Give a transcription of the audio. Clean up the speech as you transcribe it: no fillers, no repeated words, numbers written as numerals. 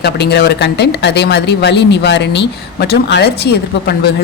அப்படிங்கிற ஒரு கண்டென்ட், அதே மாதிரி வலி நிவாரணி மற்றும் அழற்சி எதிர்ப்பு பண்புகள்.